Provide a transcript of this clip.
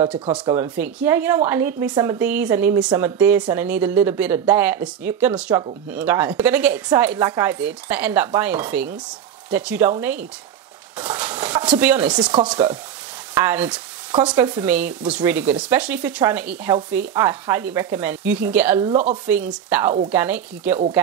Go to Costco and think, yeah, you know what, I need me some of these, I need me some of this, and I need a little bit of that. You're going to struggle. You're going to get excited like I did and end up buying things that you don't need. But to be honest, it's Costco. And Costco for me was really good, especially if you're trying to eat healthy. I highly recommend. You can get a lot of things that are organic. You get organic.